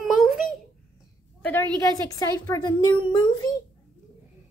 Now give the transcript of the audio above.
Movie? But are you guys excited for the new movie?